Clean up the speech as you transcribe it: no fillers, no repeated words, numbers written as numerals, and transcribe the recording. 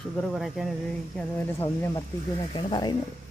Sugar കുറയ്ക്കാൻ ഉപയോഗിക്കും, അതുപോലെ സൗന്ദര്യം വർദ്ധിക്കും എന്നൊക്കെയാണ് പറയുന്നത്.